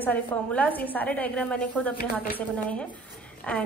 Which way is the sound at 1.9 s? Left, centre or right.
Left.